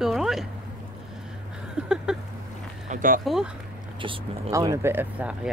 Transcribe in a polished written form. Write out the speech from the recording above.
All right. I've got Cool. Just smell. I want a bit of that, yeah.